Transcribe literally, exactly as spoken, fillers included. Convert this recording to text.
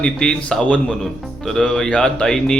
नितीन सावंत म्हणून. तर ह्या ताईंनी.